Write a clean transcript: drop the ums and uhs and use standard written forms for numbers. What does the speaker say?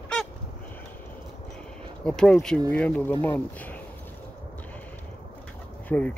Approaching the end of the month. Frederick.